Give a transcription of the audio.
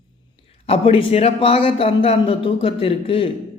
அப்படி சிறப்பாக தந்த அந்த தூக்கத்திற்கு.